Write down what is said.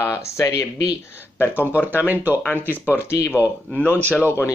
Serie B per comportamento antisportivo. Non ce l'ho con i